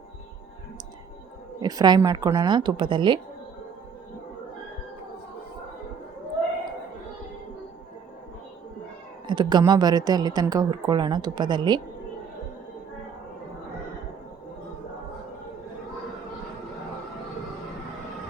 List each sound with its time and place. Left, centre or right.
1.6 s a woman's voice: centre
9.2 s a woman's voice: centre